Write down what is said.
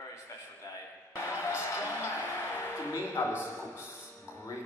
Very special day. To me, Alastair Cook's great.